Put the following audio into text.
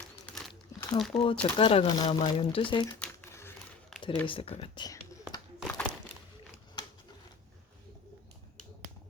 하고 젓가락은 아마 연두색 들어있을 것 같아요.